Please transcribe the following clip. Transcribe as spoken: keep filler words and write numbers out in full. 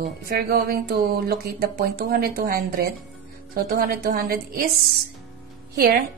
If you're going to locate the point two hundred, two hundred, so two hundred, two hundred is here.